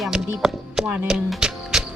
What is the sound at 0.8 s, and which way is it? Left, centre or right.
Speech, right.